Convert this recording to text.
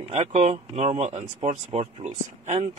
Eco, Normal and Sport, Sport Plus. And